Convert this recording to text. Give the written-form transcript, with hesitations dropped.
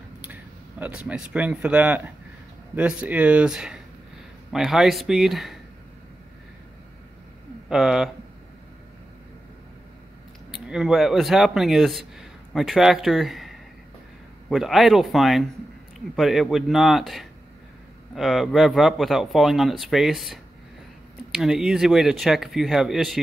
That's my spring for that. This is my Hyspeed. And what was happening is my tractor would idle fine, but it would not rev up without falling on its face. And the easy way to check if you have